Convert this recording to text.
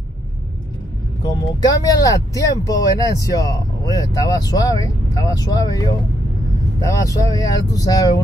Como cambian los tiempos, Venancio. Oye, estaba suave yo. Estaba suave, ya tú sabes.